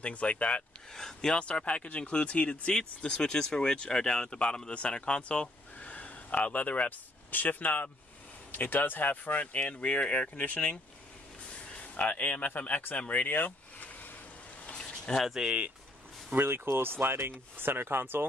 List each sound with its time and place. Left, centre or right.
0.0 s speech: left
0.9 s speech: centre
1.4 s speech: left
5.8 s speech: left
12.0 s speech: left
13.3 s vehicle: left
14.7 s a sound: centre
15.1 s speech: centre
16.3 s speech: right